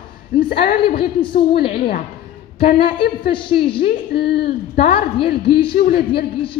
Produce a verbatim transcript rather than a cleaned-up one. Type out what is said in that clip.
المسألة اللي بغيت نسول عليها كنائب، فاش يجي للدار ديال guichet ولا ديال guichet.